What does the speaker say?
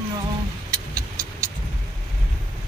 No.